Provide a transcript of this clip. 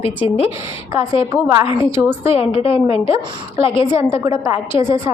అనిపించింది. కాసేపు వాడిని చూస్తూ ఎంటర్టైన్మెంట్. లగేజ్ అంతా కూడా ప్యాక్ చేసేసాను.